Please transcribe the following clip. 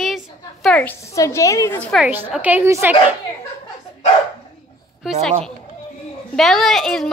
First. So Jaylee's is first. Okay, who's second? Who's second? Bella is.